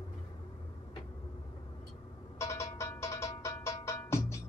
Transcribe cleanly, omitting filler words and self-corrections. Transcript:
(no speech)